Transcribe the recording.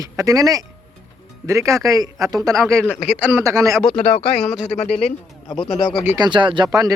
Ate Nene, diri ka kay atong tan-aw kay nakitaan man ta kanay abot na daw ka ingon mo sa Ate Madeline. Abot na daw ka gikan sa Japan.